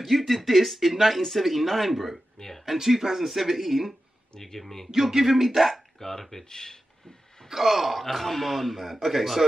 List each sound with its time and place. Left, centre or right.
0.0 s speech: centre
2.3 s speech: centre
2.6 s speech: centre
4.4 s speech: centre
4.9 s speech: centre
5.9 s speech: centre
7.4 s speech: centre